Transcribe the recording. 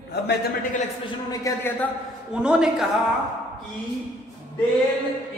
अब mathematical expression उन्होंने क्या दिया था, उन्होंने कहा कि डेल।